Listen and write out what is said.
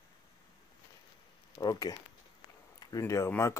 Ok. L'une des remarques.